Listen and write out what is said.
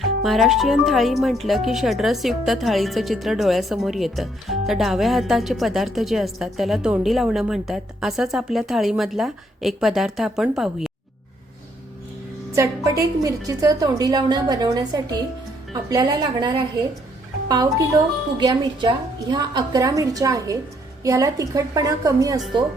महाराष्ट्रीयन थाळी म्हटलं की षड्रसयुक्त थाळीचं चित्र डोळ्यासमोर येतं. तर डाव्या हाताचे पदार्थ जे असतात त्याला तोंडी लावणं म्हणतात. असाच आपल्या थाळीमधला एक पदार्थ आपण पाहूया. चटपटीत मिरचीचं तोंडी लावणं बनवण्यासाठी आपल्याला लागणार आहे पाव किलो फुग्या मिरच्या. ह्या 11 मिरच्या आहेत. याला तिखटपणा कमी असतो.